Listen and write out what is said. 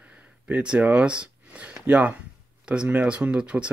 BCAAs. Ja, das sind mehr als 100%.